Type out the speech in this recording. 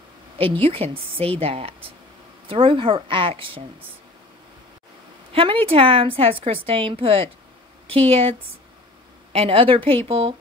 And you can see that through her actions. How many times has Christine put kids and other people